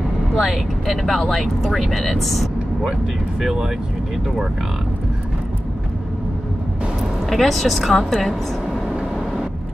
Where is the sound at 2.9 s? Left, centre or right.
Centre.